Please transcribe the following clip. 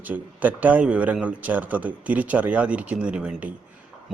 തെറ്റായ വിവരങ്ങൾ ചേർത്തത് തിരിച്ചറിയാതിരിക്കുന്നതിന് വേണ്ടി.